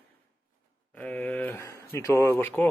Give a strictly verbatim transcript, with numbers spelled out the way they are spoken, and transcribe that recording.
Е, нічого важкого.